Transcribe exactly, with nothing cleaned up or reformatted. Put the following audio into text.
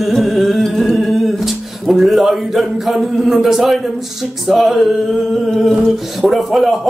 Und leiden kann unter seinem Schicksal oder voller